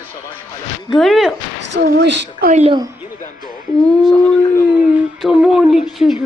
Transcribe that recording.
Görmüyor. Savaş Alo. Uy, tam 12.